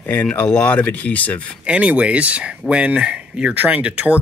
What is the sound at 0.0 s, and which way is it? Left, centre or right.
Speech, left.